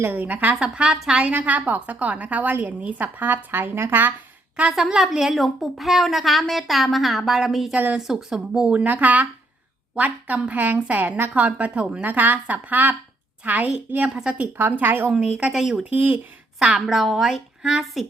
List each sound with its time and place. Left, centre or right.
0.0 s a woman's voice: right
0.5 s speech: centre
1.3 s a woman's voice: right
4.9 s a woman's voice: centre
14.6 s speech: right
15.1 s speech: centre
15.5 s a woman's voice: centre
15.8 s a woman's voice: right
16.6 s a woman's voice: centre
17.6 s a woman's voice: centre